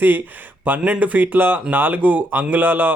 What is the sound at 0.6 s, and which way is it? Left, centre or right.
Speech, right.